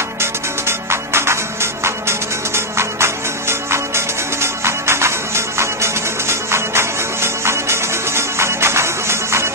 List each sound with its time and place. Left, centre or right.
0.2 s music: right